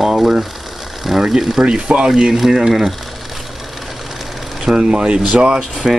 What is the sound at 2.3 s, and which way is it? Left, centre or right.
Speech, centre.